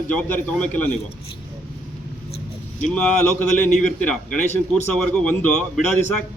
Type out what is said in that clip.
ಜವಾಬ್ದಾರಿ ತೊಗೊಬೇಕಿಲ್ಲ ನೀವು. ನಿಮ್ಮ ಲೋಕದಲ್ಲಿ ನೀವಿರ್ತೀರಾ. ಗಣೇಶನ್ ಕೂರ್ಸೋವರೆಗೂ ಒಂದು ಬಿಡೋ ದಿವಸ.